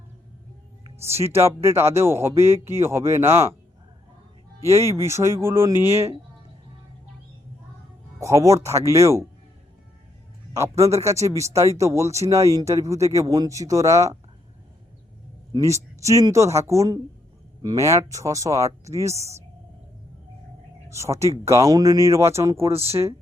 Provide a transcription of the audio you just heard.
Seat update আদৌ হবে কি হবে না, এই বিষয়গুলো নিয়ে খবর থাকলেও আপনাদের কাছে বিস্তারিত বলছি না। ইন্টারভিউ থেকে বঞ্চিতরা নিশ্চিন্ত থাকুন, ম্যাট 638 সঠিক গ্রাউন্ড নির্বাচন করেছে।